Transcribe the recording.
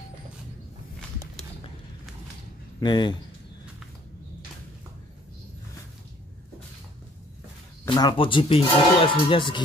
Nih. Knalpot Gpinky itu aslinya segini.